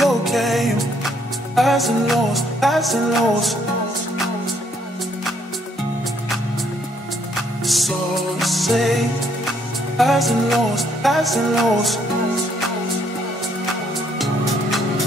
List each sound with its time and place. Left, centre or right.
0.0 s music: centre
7.6 s music: centre
14.1 s music: centre